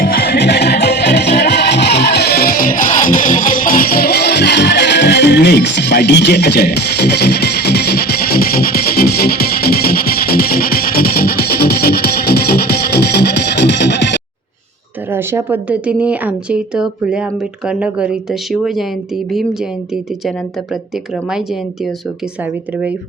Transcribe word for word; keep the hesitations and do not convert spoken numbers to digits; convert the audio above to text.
Mix by D J Ajay. तर अशा पद्धतीने आमच्या इथं फुले आंबेडकर नगर इथं शिवजयंती, भीमजयंती, त्याच्यानंतर प्रत्येक रमाई जयंती असो की सावित्रीबाई.